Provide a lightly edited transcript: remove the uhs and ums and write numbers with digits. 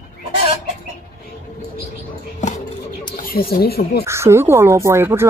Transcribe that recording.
水果萝卜也不知道。